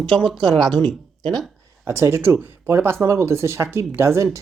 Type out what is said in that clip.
চমৎকার রাঁধুনি, তাই না? আচ্ছা, এটা ট্রু। পরে 5 নম্বর বলতেছে, সাকিব ডাজেন্ট।